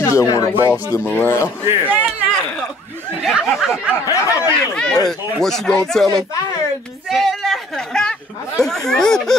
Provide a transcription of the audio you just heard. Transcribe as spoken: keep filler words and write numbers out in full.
You just want to boss them around. Yeah. Hey, what you gonna tell them? I heard you. Say it.